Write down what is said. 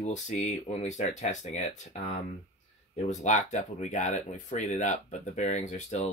We'll see when we start testing it. It was locked up when we got it, and we freed it up, but the bearings are still a